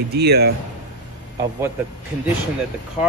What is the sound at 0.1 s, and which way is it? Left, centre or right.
Speech, right.